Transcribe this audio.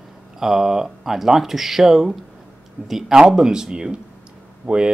I'd like to show the albums view where